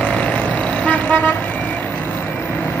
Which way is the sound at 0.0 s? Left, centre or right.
Centre.